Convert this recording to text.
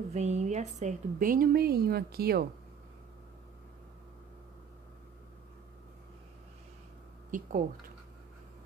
Venho e acerto bem no meinho aqui, ó. E corto.